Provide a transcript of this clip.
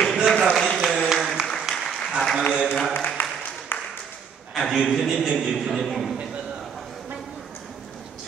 เพื่อนเรานิดนึง ถัดมาเลยครับ อ่ะยืนขึ้นนิดนึงยืนขึ้นนิดนึง